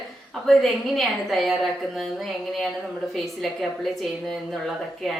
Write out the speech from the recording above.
അപ്പോൾ ഇതെങ്ങനെയാണ് തയ്യാറാക്കുന്നതെന്ന്, എങ്ങനെയാണ് നമ്മുടെ ഫേസിലൊക്കെ അപ്ലൈ ചെയ്യുന്നത് എന്നുള്ളതൊക്കെയാണ്.